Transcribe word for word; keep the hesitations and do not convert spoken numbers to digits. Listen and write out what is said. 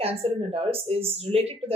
Cancer in adults is related to the